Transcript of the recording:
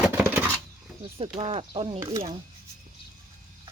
รู้สึกว่าต้นนี้เอียง